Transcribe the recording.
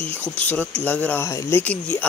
खूबसूरत लग रहा है, लेकिन ये।